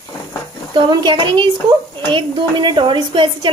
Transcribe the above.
तो अब हम क्या करेंगे, इसको 1-2 मिनट और इसको ऐसे चला।